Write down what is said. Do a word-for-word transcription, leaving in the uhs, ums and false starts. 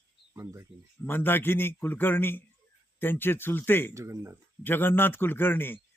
मंदाकिनी. मंदाकिनी कुलकर्णी, त्यांचे चुलते जगन्नाथ. जगन्नाथ कुलकर्णी.